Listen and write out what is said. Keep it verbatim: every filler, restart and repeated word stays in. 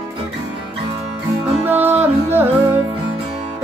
I'm not in love.